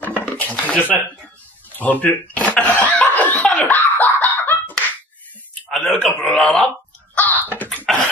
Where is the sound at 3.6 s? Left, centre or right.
Left.